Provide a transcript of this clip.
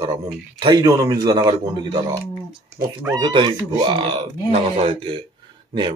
たらもう大量の水が流れ込んできたら、もう絶対、うわー流されて、ね。